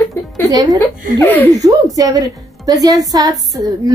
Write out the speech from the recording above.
እግዚአብሔር እንዴ ልጁ እግዚአብሔር በዚያን ሰዓት።